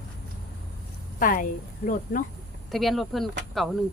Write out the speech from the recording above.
ป้ายรถเนาะ ทะเบียนรถเพิ่น 91